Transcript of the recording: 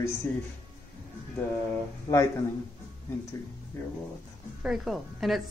Receive the Lightening into your wallet. Very cool. And it's